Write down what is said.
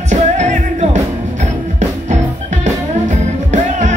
Train and gone. Well,